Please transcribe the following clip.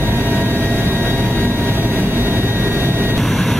(no speech)